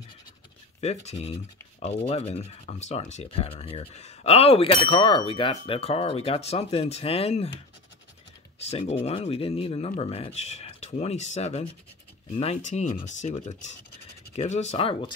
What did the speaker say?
15, 11. I'm starting to see a pattern here. Oh, we got the car. We got the car. We got something. 10. Single one. We didn't need a number match. 27, 19. Let's see what that gives us. All right, we'll